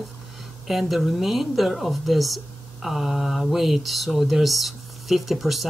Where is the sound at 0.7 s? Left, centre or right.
Centre.